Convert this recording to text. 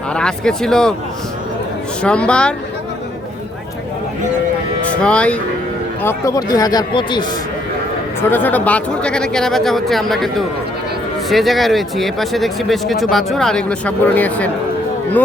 আর আজকে ছিল সোমবার 6 অক্টোবর 2025। ছোট ছোট বাছুর যেখানে কেনা বেচা হচ্ছে আমরা কিন্তু সে জায়গায় রয়েছি। এ পাশে দেখছি বেশ কিছু বাছুর, আর এগুলো সবগুলো নিয়ে এসেছেন।